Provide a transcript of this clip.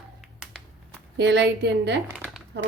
എലൈറ്റിന്റെ.